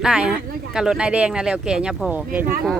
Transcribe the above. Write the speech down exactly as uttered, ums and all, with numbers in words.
นายฮะกะรถนายแดงนะแล้วแก่ยาพอแก่ยาโค